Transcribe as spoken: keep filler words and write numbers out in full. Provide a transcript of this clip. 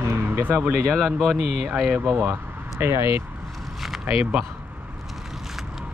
Hmm, biasa boleh jalan bawah ni, air bawah. Eh, air air bah.